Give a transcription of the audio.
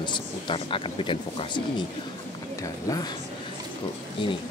Seputar Akademi dan Vokasi ini adalah ini.